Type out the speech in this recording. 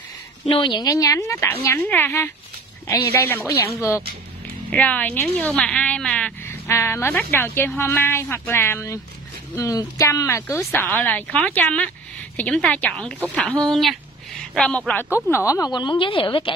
Nuôi những cái nhánh nó tạo nhánh ra ha. Đây là một cái dạng vượt. Rồi nếu như mà ai mà mới bắt đầu chơi hoa mai hoặc là chăm mà cứ sợ là khó chăm á, thì chúng ta chọn cái cúc thọ hương nha. Rồi một loại cúc nữa mà Quỳnh muốn giới thiệu với cả.